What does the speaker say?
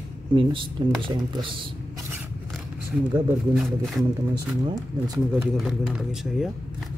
minus dan bisa yang plus. Semoga berguna bagi teman-teman semua dan semoga juga berguna bagi saya.